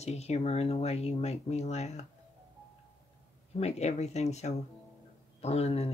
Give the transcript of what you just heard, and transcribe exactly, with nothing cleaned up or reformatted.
Of humor and the way you make me laugh. You make everything so fun and